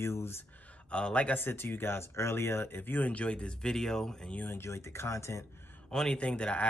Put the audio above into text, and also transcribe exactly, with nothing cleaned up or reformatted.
Use. Uh, like I said to you guys earlier, if you enjoyed this video and you enjoyed the content, only thing that I